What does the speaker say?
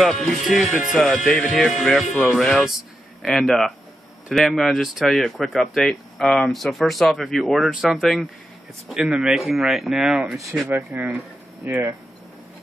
Up YouTube, it's David here from Airflo Rails, and today I'm going to just tell you a quick update. So first off, if you ordered something, it's in the making right now. Let me see if I can, yeah.